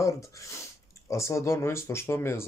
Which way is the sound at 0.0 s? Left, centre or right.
Left.